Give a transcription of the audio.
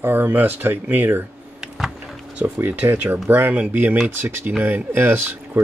RMS type meter. So if we attach our Brymen BM869S, of course